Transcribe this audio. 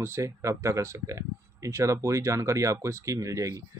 मुझसे रब्ता कर सकते हैं। इंशाल्लाह पूरी जानकारी आपको इसकी मिल जाएगी।